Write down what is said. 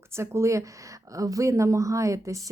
Це коли ви намагаєтеся.